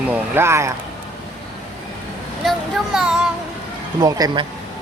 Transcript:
โมงแล้วอายอ่ะ 1 ชั่วโมง ชั่วโมงเต็มไหม?